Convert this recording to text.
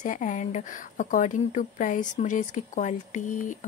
है and according to price मुझे इसकी क्वालिटी।